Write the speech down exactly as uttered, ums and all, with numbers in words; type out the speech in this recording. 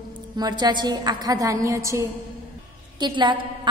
મરચાં છે, આખા ધાન્ય છે, કેટલાક.